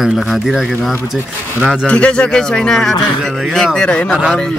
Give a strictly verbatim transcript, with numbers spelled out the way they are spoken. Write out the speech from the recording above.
हामीलाई खाँदिराखेर आफू चाहिँ राजा। ठिकै छ, केही छैन, आज देख्दै हेर्न।